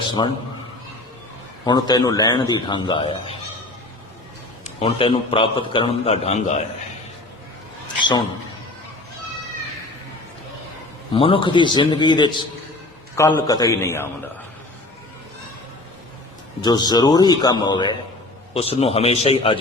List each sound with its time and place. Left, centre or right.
0.2 s a man's voice: centre
1.6 s a man's voice: centre
4.6 s a man's voice: centre
7.9 s a sound: centre
11.1 s a man's voice: centre
16.6 s a man's voice: centre